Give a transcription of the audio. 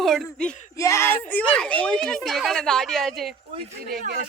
ভর্তি। এখানে দাঁড়িয়ে আছে, রেগে।